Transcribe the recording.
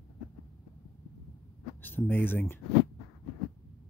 Just amazing.